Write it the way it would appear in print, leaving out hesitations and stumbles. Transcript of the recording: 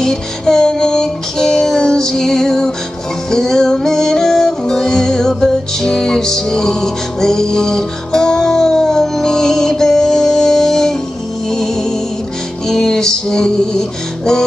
And it kills you. Fulfillment of will, but you say, lay it on me, babe. You say, lay.